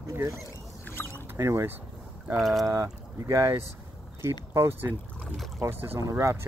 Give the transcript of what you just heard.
You're good. Anyways, you guys keep posting. Post this on the Ralph.